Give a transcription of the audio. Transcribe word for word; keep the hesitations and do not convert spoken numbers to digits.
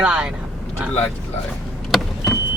Line นะครับ กินลายกินลาย